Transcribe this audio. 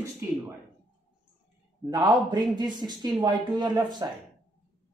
16y. Now bring this 16y to your left side.